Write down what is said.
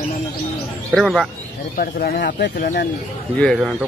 Pripun, Pak? Daripada dolanan HP dolanan. Nggih, dolanan.